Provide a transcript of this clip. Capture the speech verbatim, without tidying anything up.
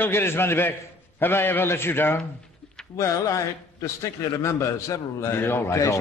He'll get his money back. Have I ever let you down? Well, I distinctly remember several uh, Yeah, all right, all